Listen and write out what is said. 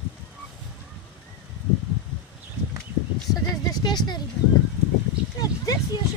So this is the stationary bike. Next, this you should.